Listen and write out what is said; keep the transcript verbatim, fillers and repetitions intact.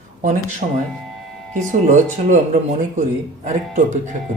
অনেক সময় কিছু লস হলেও আমরা মনে করি আরেকটু অপেক্ষা করি।